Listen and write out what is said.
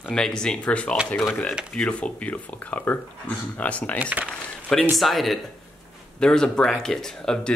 A magazine. First of all, take a look at that beautiful, beautiful cover. That's nice. But inside it, there is a bracket of